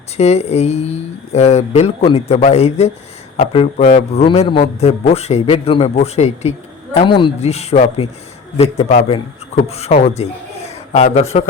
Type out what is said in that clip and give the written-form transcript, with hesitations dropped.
এই বেলকনিতে বা এই যে আপনি রুমের মধ্যে বসেই, বেডরুমে বসেই ঠিক এমন দৃশ্য আপনি দেখতে পাবেন খুব সহজেই। আর দর্শক,